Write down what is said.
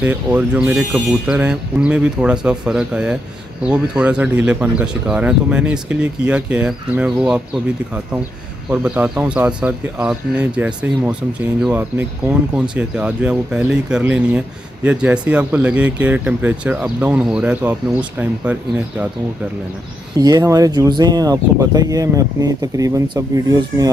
और जो मेरे कबूतर हैं उनमें भी थोड़ा सा फ़र्क आया है, वो भी थोड़ा सा ढीलेपन का शिकार हैं। तो मैंने इसके लिए किया क्या है, मैं वो आपको अभी दिखाता हूँ और बताता हूँ साथ साथ कि आपने जैसे ही मौसम चेंज हो आपने कौन कौन सी एहतियात जो है वो पहले ही कर लेनी है, या जैसे ही आपको लगे कि temperature up down हो रहा है तो आपने उस टाइम पर इन एहतियातों को कर लेना है। ये हमारे जूज़े हैं, आपको पता ही है, मैं अपनी तकरीबन सब वीडियोस में।